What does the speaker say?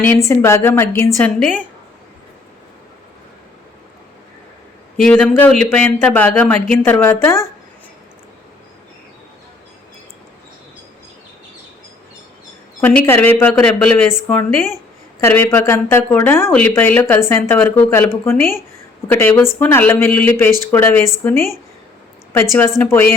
ఆనియన్స్ని బాగా మగ్గించండి. ఈ విధంగా ఉల్లిపాయ అంతా బాగా మగ్గిన తర్వాత కొన్ని కరివేపాకు రెబ్బలు వేసుకోండి. కరివేపాకు అంతా కూడా ఉల్లిపాయలో కలిసేంత వరకు కలుపుకుని 1 టేబుల్ స్పూన్ అల్లం వెల్లుల్లి పేస్ట్ కూడా వేసుకుని పచ్చివాసన పోయే.